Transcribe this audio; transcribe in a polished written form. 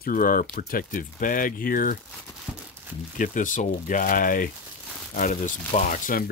Through our protective bag here and get this old guy out of this box. I'm